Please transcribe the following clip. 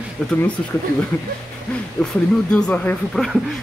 Eu tomei um susto com aquilo. Eu falei, meu Deus, a raia foi pra...